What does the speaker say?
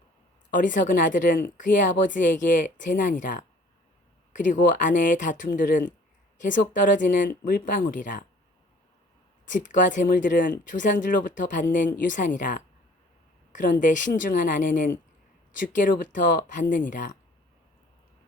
어리석은 아들은 그의 아버지에게 재난이라. 그리고 아내의 다툼들은 계속 떨어지는 물방울이라. 집과 재물들은 조상들로부터 받는 유산이라. 그런데 신중한 아내는 주께로부터 받느니라.